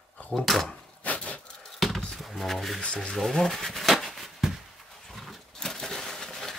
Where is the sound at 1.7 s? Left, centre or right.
Centre.